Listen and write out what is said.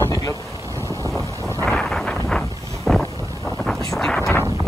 Des globes. Je suis dégoûté.